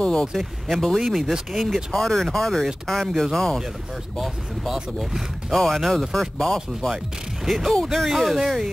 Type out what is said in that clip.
Little team. And believe me, this game gets harder and harder as time goes on. Yeah, the first boss is impossible. Oh, I know. The first boss was like, oh, there he is. Oh, there he